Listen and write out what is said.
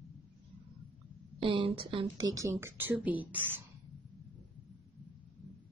And I'm taking 2 beads.